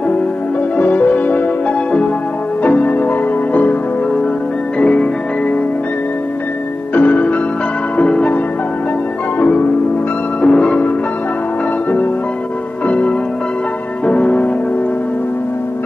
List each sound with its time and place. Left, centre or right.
0.7 s music: left
2.6 s music: left
4.7 s music: left
6.9 s music: left
10.4 s music: left
12.8 s music: left